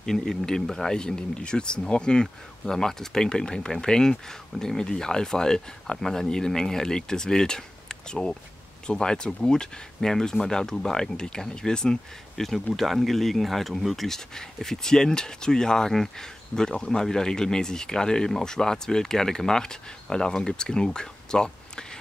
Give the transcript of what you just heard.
In eben dem Bereich, in dem die Schützen hocken. Und dann macht es Peng, Peng, Peng, Peng, Peng. Und im Idealfall hat man dann jede Menge erlegtes Wild. So weit, so gut. Mehr müssen wir darüber eigentlich gar nicht wissen. Ist eine gute Angelegenheit, um möglichst effizient zu jagen. Wird auch immer wieder regelmäßig, gerade eben auf Schwarzwild, gerne gemacht, weil davon gibt's genug. So.